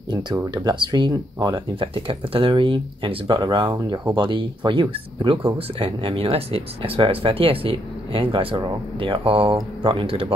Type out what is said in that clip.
into the bloodstream or the lymphatic capillary and is brought around your whole body for use. Glucose and amino acids, as well as fatty acid and glycerol, they are all brought into the